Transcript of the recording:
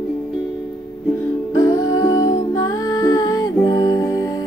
Oh, my life.